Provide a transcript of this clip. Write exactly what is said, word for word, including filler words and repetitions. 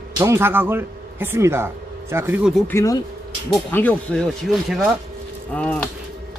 정사각을 했습니다. 자, 그리고 높이는 뭐 관계없어요. 지금 제가 어,